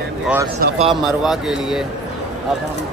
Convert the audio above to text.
और सफ़ा मरवा के लिए अब हम।